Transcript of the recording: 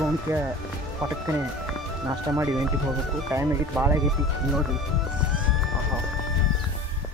ಪಟಕ್ಕನೆ ನಾಷ್ಟ ಮಾಡಿ ಇವೆಂಟಿಗೆ ಹೋಗ್ಬೇಕು. ಟೈಮ್ ಆಗೈತಿ, ಭಾಳ ಆಗೈತಿ ನೋಡ್ರಿ. ಆಹಾ.